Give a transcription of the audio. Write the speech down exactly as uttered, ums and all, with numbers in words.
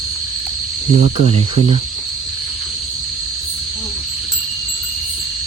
ไม่รู้ว่าเกิดอะไรขึ้นนะ